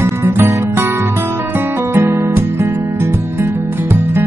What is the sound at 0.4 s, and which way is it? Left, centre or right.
Music, right.